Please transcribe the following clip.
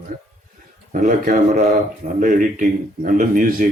நல்ல கேமரா, நல்ல எடிட்டிங், நல்ல மியூசிக்.